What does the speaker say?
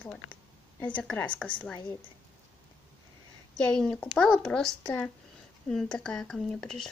Вот. Эта краска слазит. Я ее не купала, просто она такая ко мне пришла.